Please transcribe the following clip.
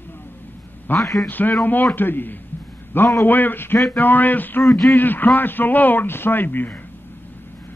I can't say no more to you. The only way of escape there is through Jesus Christ the Lord and Savior.